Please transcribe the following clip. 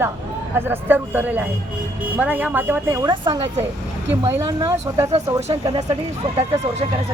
आज रस्त्यावर उतरलेल्या आहेत. मला या माध्यमातून एवढंच सांगायचं आहे की महिलांना स्वतःचं संरक्षण करण्यासाठी.